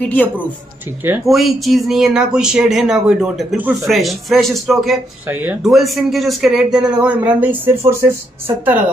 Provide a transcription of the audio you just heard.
PT approve. ठीक है। कोई चीज नहीं है, ना कोई शेड है ना कोई डॉट है, बिल्कुल fresh fresh stock है। सही है। डुअल सिम के जो इसके रेट देने लगा हूँ इमरान भाई, सिर्फ और सिर्फ 70,000।